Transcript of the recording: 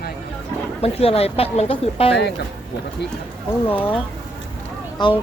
มันคืออะไรแป้งมันก็คือแป้ง แป้งกับหัวกะทิครับ อ๋อเหรอ เอา